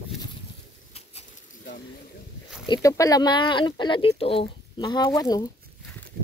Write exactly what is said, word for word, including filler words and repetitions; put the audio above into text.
Ito pala, ma, ano pala dito oh. Mahawan oh.